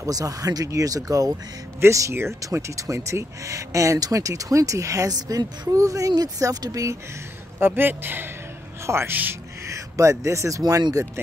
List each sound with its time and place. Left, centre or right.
0.0 s speech: right
1.8 s speech: right
7.6 s speech: right
9.1 s speech: right
9.7 s speech: right